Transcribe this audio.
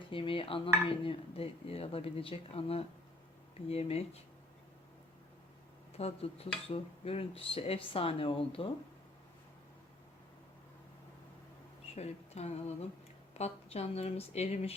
Yemeği ana menüde yer alabilecek ana bir yemek. Tadı, tuzu, görüntüsü efsane oldu. Şöyle bir tane alalım. Patlıcanlarımız erimiş.